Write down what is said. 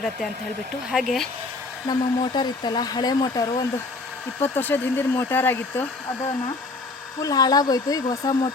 ಇರುತ್ತೆ ಅಂತ ಹೇಳಿಬಿಟ್ಟು. ಹಾಗೆ ನಮ್ಮ ಮೋಟಾರ್ ಇತ್ತಲ್ಲ, ಹಳೆ ಮೋಟಾರು, ಒಂದು 20 ವರ್ಷದ ಹಿಂದಿನ ಮೋಟಾರ್ ಆಗಿತ್ತು, ಅದನ್ನು ಫುಲ್ ಹಾಳಾಗೋಯ್ತು. ಈಗ ಹೊಸ.